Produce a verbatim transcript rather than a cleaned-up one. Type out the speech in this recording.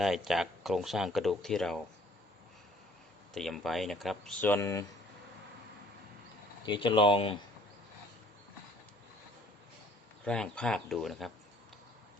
ได้จากโครงสร้างกระดูกที่เรา เตรียมไว้นะครับ ส่วน เดี๋ยวจะลอง ร่างภาพดูนะครับ